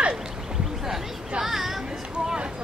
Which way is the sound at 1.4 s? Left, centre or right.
Centre.